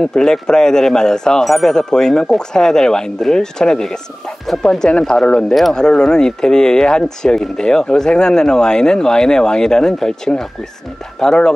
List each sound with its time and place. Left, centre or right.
0.0 s speech: left
1.4 s speech: centre
1.7 s speech: centre